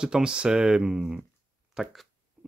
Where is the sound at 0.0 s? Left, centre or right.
Centre.